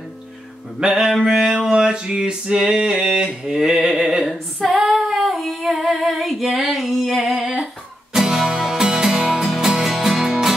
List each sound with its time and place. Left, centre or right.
0.7 s a sound: centre
3.3 s mantra: centre
3.7 s a sound: centre
4.3 s female singing: centre
8.1 s music: centre
9.6 s music: centre